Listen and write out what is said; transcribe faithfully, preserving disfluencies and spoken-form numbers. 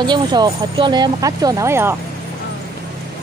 Nhưng mà họ cho lên mà cắt cho nó vậy.